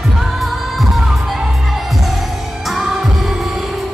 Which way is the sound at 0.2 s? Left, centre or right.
Centre.